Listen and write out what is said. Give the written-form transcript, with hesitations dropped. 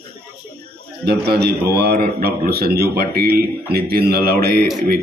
Dattaji Pawar, doctor Sanjeev Patil, Nitin Nalawade.